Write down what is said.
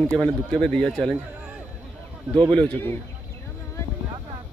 उनके मैंने दुक्के पे दिया चैलेंज, 2 बॉलें हो चुकी हैं।